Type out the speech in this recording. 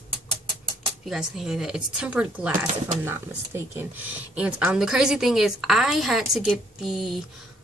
If you guys can hear that, it's tempered glass if I'm not mistaken. And the crazy thing is I had to get the